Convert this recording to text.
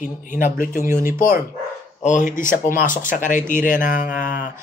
Hinablot yung uniform o hindi siya pumasok sa criteria ng